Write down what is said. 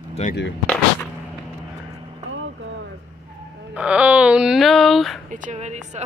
Thank you. Oh God. Oh no. It's already so.